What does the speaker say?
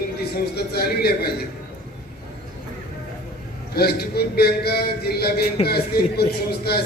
ती संस्था चालविल्या पाहिजेत. राष्ट्रीयकृत बँका, जिल्हा बँका असतील, पतसंस्था.